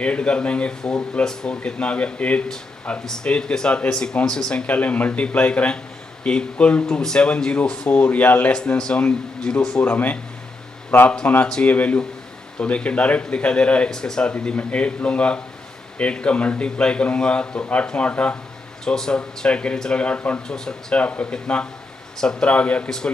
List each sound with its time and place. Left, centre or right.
0.0 s speech: centre
9.8 s speech: left